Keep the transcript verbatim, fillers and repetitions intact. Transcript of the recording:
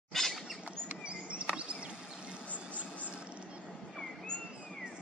(no speech)